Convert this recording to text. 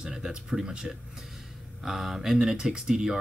in it. That's pretty much it. And then it takes DDR.